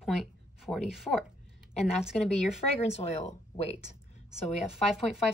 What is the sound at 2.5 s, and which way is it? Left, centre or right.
Speech, centre.